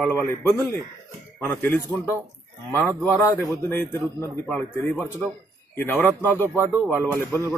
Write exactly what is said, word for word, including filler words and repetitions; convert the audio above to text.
వాళ్ళ వాళ్ళ ఇబ్బందుల్ని మనం తెలుసుకుంటాం. మన ద్వారా రేపు పొద్దున్న ఏం జరుగుతుందని చెప్పి వాళ్ళకి తెలియపరచడం, ఈ నవరత్నాలతో పాటు వాళ్ళ వాళ్ళ ఇబ్బందులు కూడా.